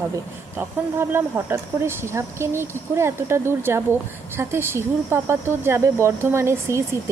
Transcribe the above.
হবে। তখন ভাবলাম হঠাৎ করে শিহাবকে নিয়ে কী করে এতটা দূর যাব, সাথে শিহুর পাপা তো যাবে বর্ধমানে সিইসিতে।